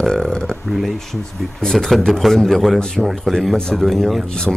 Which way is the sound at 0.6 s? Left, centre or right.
Centre.